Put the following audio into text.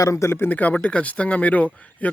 తెలిపింది. కాబట్టి ఖచ్చితంగా మీరు ఈ